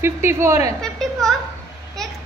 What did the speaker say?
54। 54। 6।